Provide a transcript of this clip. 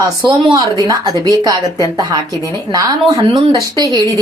ಸೋಮವಾರ ದಿನ ಅದು ಬೇಕಾಗತ್ತೆ ಅಂತ ಹಾಕಿದ್ದೀನಿ. ನಾನು 11ಅಷ್ಟೇ ಹೇಳಿದ್ದೀನಿ.